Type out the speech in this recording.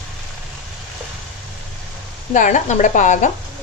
ഇതാണ് നമ്മുടെ പാകം.